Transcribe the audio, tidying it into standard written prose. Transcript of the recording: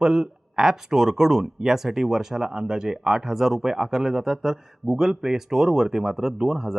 App स्टोअरकडून यासाठी वर्षाला अंदाजे 8,000 रुपये आकारले जातात, तर गुगल प्ले स्टोअरवरती मात्र 2,000.